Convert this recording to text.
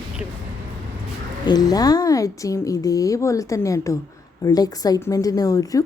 എല്ലാ ആഴ്ചയും ഇതേപോലെ തന്നെ കേട്ടോ. അവളുടെ എക്സൈറ്റ്മെൻറ്റിന് ഒരു